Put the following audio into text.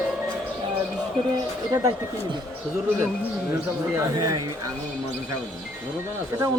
বিশেষ করে এটা দায়িত্ব কে নেবে? এটা।